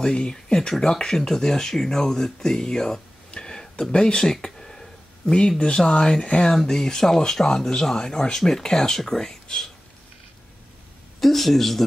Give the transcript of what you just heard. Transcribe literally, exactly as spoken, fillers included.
The introduction to this, you know that the, uh, the basic Meade design and the Celestron design are Schmidt-Cassegrains. This is the